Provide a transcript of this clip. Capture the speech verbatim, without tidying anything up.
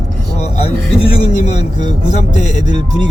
어, 아니, 민주정님은 그 고삼 때 애들 분위기.